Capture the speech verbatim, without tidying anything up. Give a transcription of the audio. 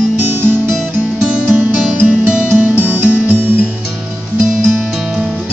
(no speech)